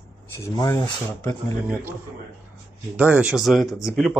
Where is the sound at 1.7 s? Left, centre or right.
Centre.